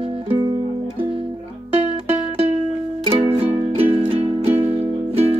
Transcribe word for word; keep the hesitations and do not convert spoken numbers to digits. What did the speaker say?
(no speech)